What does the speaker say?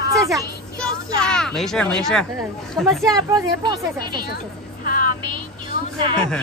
谢谢。谢谢。没事没事。什么钱？包钱包，谢谢谢谢谢谢。草莓牛奶。